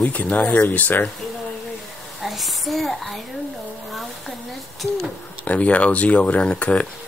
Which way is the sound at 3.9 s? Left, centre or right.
Centre.